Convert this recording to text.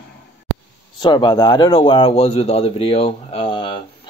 Sorry about that. I don't know where I was with the other video.